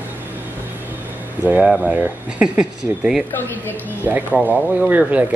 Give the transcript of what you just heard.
He's like, I'm out here. She's like, dang it. Go get Dickie. Yeah, I crawled all the way over here for that guy.